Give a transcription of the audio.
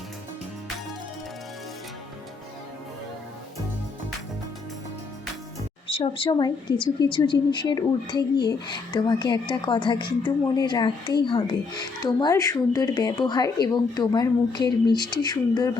সবসময় কিছু কিছু জিনিসের ঊর্ধ্বে গিয়ে তোমাকে একটা কথা কিন্তু মনে রাখতেই হবে, তোমার সুন্দর ব্যবহার এবং তোমার মুখের মিষ্টি সুন্দর।